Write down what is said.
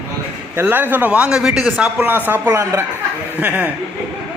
எல்லாரும் சொல்கிறேன், வாங்க வீட்டுக்கு சாப்பிட்லாம் சாப்பிட்லான்றேன்.